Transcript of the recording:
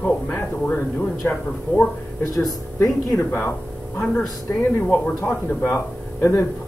Math that we're going to do in chapter 4 is just thinking about, understanding what we're talking about, and then